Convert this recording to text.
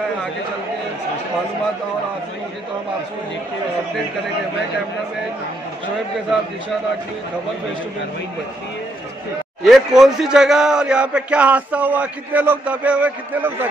आगे चल के मालूमात और हासिल होगी तो हम आपको अपडेट करेंगे। मैं कैमरामैन शोएब के साथ दिशा राजवी, खबर face to face Mumbai. ये कौन सी जगह है और यहाँ पे क्या हादसा हुआ, कितने लोग दबे हुए, कितने लोग?